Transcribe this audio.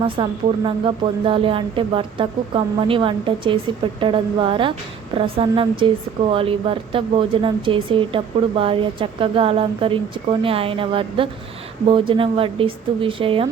సంపూర్ణంగా పొందాలి అంటే భర్తకు కమ్మని వంట చేసి పెట్టడం ద్వారా ప్రసన్నం చేసుకోవాలి. భర్త భోజనం చేసేటప్పుడు భార్య చక్కగా అలంకరించుకొని ఆయన వద్ద భోజనం వడ్డిస్తూ విషయం.